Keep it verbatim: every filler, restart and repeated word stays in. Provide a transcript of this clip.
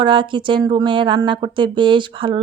Kitchen রুমে রান্না করতে বেশ ভালো।